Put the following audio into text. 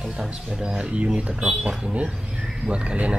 Tentang sepeda United Rockport ini. Buat kalian yang